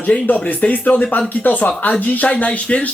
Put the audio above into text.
Dzień dobry, z tej strony pan Kitosław, a dzisiaj najświeższy.